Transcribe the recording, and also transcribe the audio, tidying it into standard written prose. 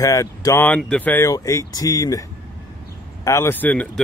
Had Don DeFeo 18, Allison.